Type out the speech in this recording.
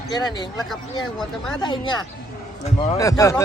แค่นั้นเองแล้วกับเนี่ยหัวจะมาได้เนี่ย แม่นบ่ เจ้าลอง